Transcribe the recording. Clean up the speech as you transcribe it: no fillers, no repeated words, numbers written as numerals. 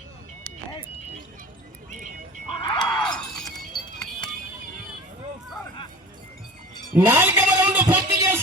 నాలుగవ రౌండ్ పూర్తి.